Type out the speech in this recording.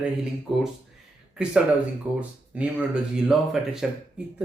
Healing course, crystal dowsing course, numerology, law of attraction ইত্যাদি।